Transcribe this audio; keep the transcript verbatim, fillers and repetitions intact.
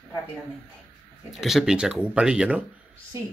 Rápidamente. Que se pincha con un palillo, ¿no? Sí.